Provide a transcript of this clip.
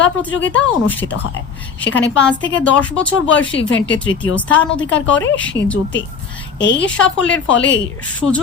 প্রতিযোগিতা অনুষ্ঠিত হয়। সেখানে 5 থেকে 10 বছর বয়সী ইভেন্টে তৃতীয় স্থান অধিকার করে সেজুতি। এই সাফল্যের ফলে।